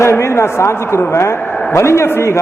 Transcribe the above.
மீது நான் சாஞ்சிக்கிருவேன். வலிய ஃபீஹா.